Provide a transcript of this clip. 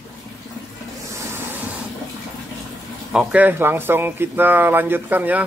Oke, langsung kita lanjutkan ya.